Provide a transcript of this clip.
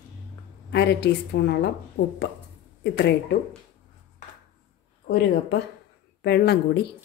അര ടീസ്പൂണോളം ഉപ്പ് ഇത്ര ഇട്ടു. 1 കപ്പ് വെള്ളം കൂടി.